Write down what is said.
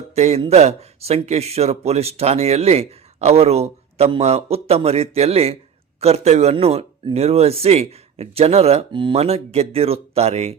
Sankeshwar police ಠಾಣೆಯಲ್ಲಿ ಅವರು ತಮ್ಮ ಉತ್ತಮ ರೀತಿಯಲ್ಲಿ ಕರ್ತವ್ಯವನ್ನು ನಿರ್ವಹಿಸಿ ಜನರ ಮನ ಗೆದ್ದಿರುತ್ತಾರೆ.